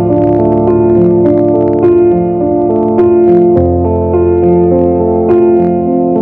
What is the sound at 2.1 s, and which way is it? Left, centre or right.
Music, centre.